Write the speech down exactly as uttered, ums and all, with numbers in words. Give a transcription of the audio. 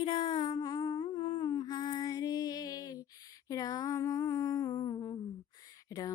Ram Hare Ram. Ram.